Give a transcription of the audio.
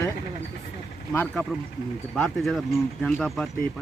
Markapuram Bharatiya Janata party.